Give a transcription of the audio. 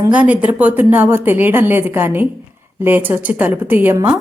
నిద్రపోతున్నావో తెలియడం లేదు కానీ లేచొచ్చి తలుపు తీయమ్మా.